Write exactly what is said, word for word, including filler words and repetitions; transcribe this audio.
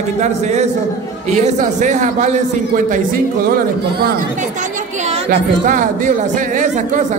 Quitarse eso. Y esas cejas valen cincuenta y cinco dólares, papá. Las pestañas que andan. Las pestañas, digo, las cejas, esas cosas.